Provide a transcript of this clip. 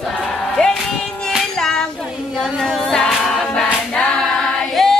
Ngelinye ilanga.